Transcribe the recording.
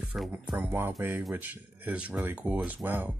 From Huawei, which is really cool as well.